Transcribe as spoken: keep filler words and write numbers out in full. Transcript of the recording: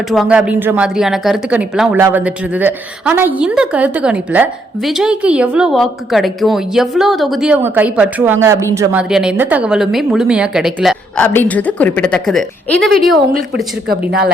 கைப்பற்றுவாங்க அப்படின்ற மாதிரியான கருத்து கணிப்புலாம் உலா வந்துட்டு இருந்தது. ஆனா இந்த கருத்து கணிப்புல விஜய்க்கு எவ்வளவு வாக்கு கிடைக்கும், எவ்வளவு தொகுதி அவங்க கைப்பற்றுவாங்க அப்படின்ற மாதிரியான எந்த தகவலுமே முழுமையா கிடைக்கல அப்படின்றது குறிப்பிடத்தக்கது. இந்த வீடியோ உங்களுக்கு பிடிச்சிருக்கு அப்படின்னா.